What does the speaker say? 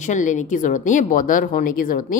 लेने की ज़रूरत नहीं है, बॉदर होने की ज़रूरत नहीं।